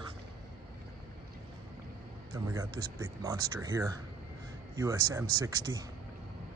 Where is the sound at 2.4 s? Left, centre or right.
Centre.